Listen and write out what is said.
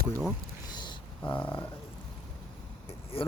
고요.